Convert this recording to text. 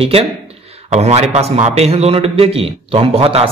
ठीक है, अब हमारे पास मापे हैं दोनों डिब्बे की, तो हम बहुत